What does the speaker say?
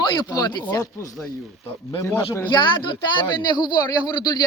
Мною платиться. Отпуск даю. Та ми можемо. Я до тебе не говорю, я говорю до людей.